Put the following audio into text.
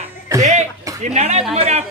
டேய், என்னடா இந்த மாதிரி?